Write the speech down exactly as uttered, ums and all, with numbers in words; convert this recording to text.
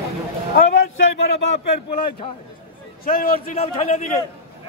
আবার সেই বড় বাপের পোলাই খায়, সেই অরিজিনাল খাইলে দিকে।